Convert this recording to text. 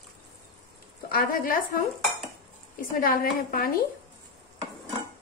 तो आधा ग्लास हम इसमें डाल रहे हैं पानी।